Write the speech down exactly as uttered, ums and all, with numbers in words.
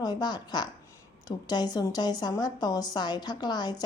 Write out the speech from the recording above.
ร้อย บาทค่ะ ถูกใจสนใจสามารถต่อสายทักไลน์